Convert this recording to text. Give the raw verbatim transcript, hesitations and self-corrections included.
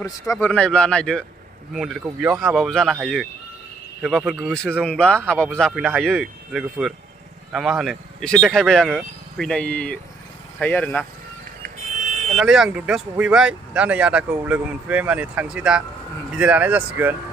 सिख्लाफोर नायब्ला नायदो मन्दिरखौ, बेयाव हाबाबो जानो हायो। सोरबाफोर गोसो दंब्ला हाबाबो जाफैनो हायो लोगोफोर, ना मा होनो? एसे देखायबाय आङो फैनाय थायो आरोना। फाइनालि आं दुधनायाव सफैबाय। दा नै आदाखौ लोगो मोनफैबाय, माने थांसै दा बिदाय लानाय जासिगोन।